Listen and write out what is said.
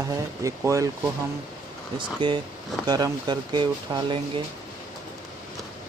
है। ये कोयल को हम इसके गर्म करके उठा लेंगे।